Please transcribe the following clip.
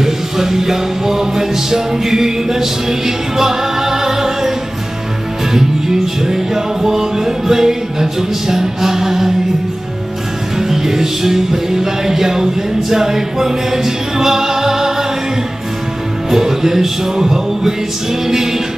缘分让我们相遇，那是意外，命运却要我们为难中相爱。也许未来遥远在光年之外，我愿守候维持你。